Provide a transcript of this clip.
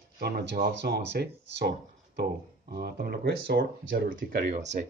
તો આનો જવાબ શું આવશે? 16. તો તમે લોકોએ 16 જરૂરથી કર્યો હશે.